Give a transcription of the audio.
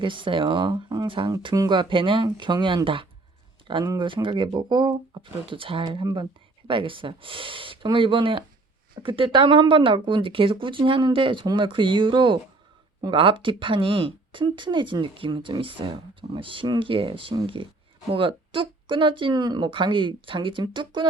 알겠어요. 항상 등과 배는 경유한다 라는 걸 생각해보고 앞으로도 잘 한번 해봐야겠어요. 정말 이번에 그때 땀 한 번 나고 이제 계속 꾸준히 하는데 정말 그 이후로 뭔가 앞뒤판이 튼튼해진 느낌은 좀 있어요. 정말 신기해요, 신기. 뭐가 뚝 끊어진, 뭐 감기, 장기침 뚝 끊어.